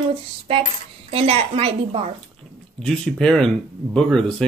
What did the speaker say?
With specks, and that might be barf. Juicy pear and booger the same.